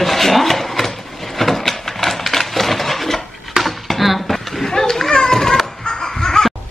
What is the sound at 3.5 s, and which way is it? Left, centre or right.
Chop, centre.